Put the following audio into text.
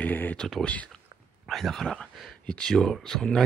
ちょっと美味しい。あれだから、一応、そんな。